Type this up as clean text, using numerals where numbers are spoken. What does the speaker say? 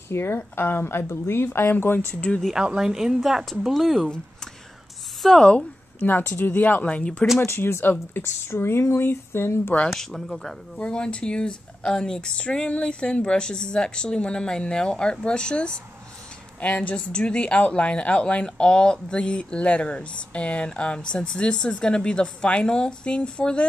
Here, I believe I am going to do the outline in that blue. So now to do the outline, you pretty much use an extremely thin brush. Let me go grab it. We're going to use an extremely thin brush. This is actually one of my nail art brushes. And just do the outline, outline all the letters. And since this is going to be the final thing for this,